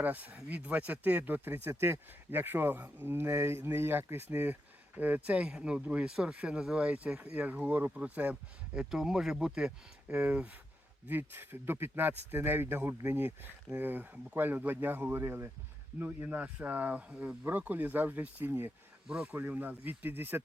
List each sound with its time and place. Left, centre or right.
0.0 s speech: right
8.9 s speech: centre
11.1 s speech: right
16.0 s speech: right
19.0 s speech: centre
19.4 s speech: right